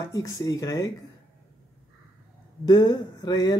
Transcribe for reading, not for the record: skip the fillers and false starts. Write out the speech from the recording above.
X et Y, deux réels.